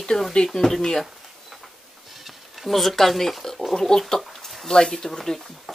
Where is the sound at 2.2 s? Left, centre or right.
Centre.